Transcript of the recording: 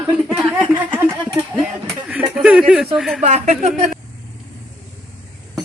Dako sa subo ba?